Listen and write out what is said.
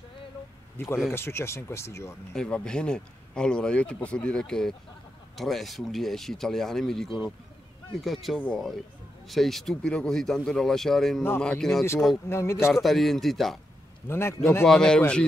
Di quello che è successo in questi giorni. E va bene, allora io ti posso dire che 3 su 10 italiani mi dicono: che cazzo vuoi? Sei stupido così tanto da lasciare in una macchina la tua carta d'identità? Dopo aver ucciso.